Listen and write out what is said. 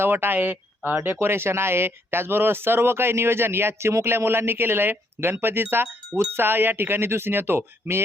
सजावट आहे, डेकोरेशन आहे, त्याचबरोबर सर्व काही नियोजन या चिमुकल्या मुलांनी केलेलं आहे. गणपतीचा उत्साह या ठिकाणी दिसून येतो. मी.